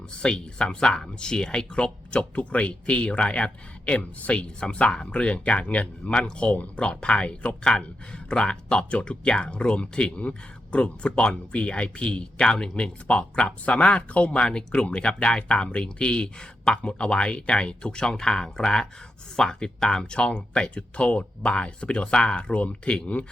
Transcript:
M433 เชียร์ให้ครบจบทุกลีกที่รายแอด M433 เรื่องการเงินมั่นคงปลอดภัยครบครันและตอบโจทย์ทุกอย่างรวมถึงกลุ่มฟุตบอล VIP 911 Sport ครับสามารถเข้ามาในกลุ่มนะครับได้ตามลิงก์ที่ปักหมุดเอาไว้ในทุกช่องทางและฝากติดตามช่องเตะจุดโทษ by สปิโนซารวมถึง